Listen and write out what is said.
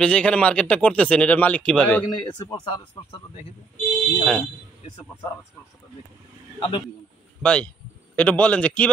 যে এখানে মার্কেটটা করতেছেন, এটার মালিক কিভাবে? হ্যাঁ ভাই, একটু বলেন যে কিভাবে।